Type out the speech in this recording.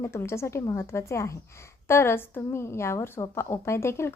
तुमच्यासाठी महत्त्वाचे आहे, तरच तुम्ही यावर सोपा उपाय देखील.